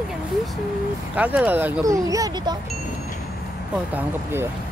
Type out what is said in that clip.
Jangan berisik. Kagak lah, nggak berisik. Tuh ya ditangkap. Oh, tangkap dia.